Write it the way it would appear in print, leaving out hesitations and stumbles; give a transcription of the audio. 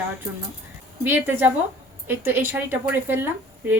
যাওয়ার জন্য। বিয়েতে যাব, এই তো এই শাড়িটা পরে ফেললাম।